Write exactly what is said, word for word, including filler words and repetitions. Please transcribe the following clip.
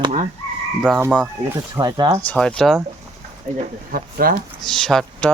ব্রাহ্মা। এই একটা ছয়টা। ছয়টা। এই একটা সাতটা। সাতটা।